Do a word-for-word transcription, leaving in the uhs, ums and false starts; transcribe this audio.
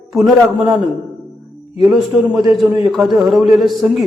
पुनरागमनानं येलोस्टोनमध्ये जणू एखादं हरवलेलं संगीत.